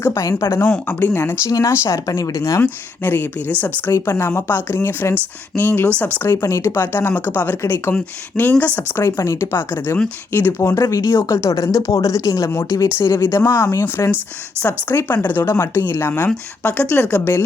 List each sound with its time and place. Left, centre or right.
0.0 s speech: left
0.9 s speech: left
1.5 s speech: left
1.7 s speech: left
3.0 s speech: left
6.2 s speech: left
9.0 s speech: left
13.0 s speech: left
14.0 s speech: left
14.6 s speech: left
15.4 s speech: left